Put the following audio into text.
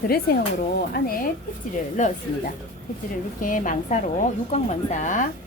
드레스형으로 안에 패치를 넣었습니다. 패치를 이렇게 망사로 육각망사.